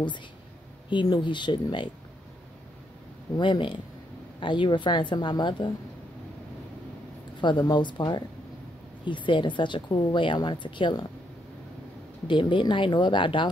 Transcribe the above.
He knew he shouldn't make. Women, are you referring to my mother? For the most part, he said in such a cool way I wanted to kill him. Did Midnight know about